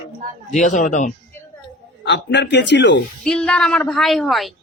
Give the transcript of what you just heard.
জিজ্ঞাসা করো তখন। আপনার কে ছিল? দিলদার আমার ভাই হয়।